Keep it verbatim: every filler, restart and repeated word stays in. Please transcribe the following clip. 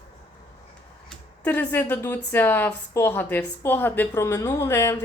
Терези дадуться в спогади, в спогади про минуле.